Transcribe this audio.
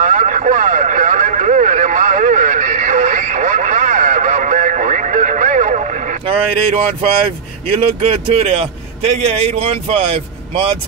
Squad sounding good in my hood. Yo, 815, I'm back reading this mail. All right, 815, you look good too there. Take it, 815. Mod.